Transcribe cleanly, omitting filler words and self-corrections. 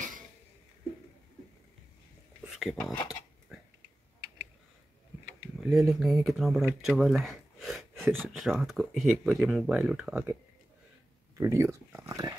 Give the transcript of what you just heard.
उसके बाद ले लेंगे, कितना बड़ा चवल है। रात को 1 बजे मोबाइल उठा के वीडियोस बना रहा है।